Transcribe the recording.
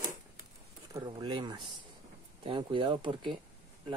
problemas. Tengan cuidado porque la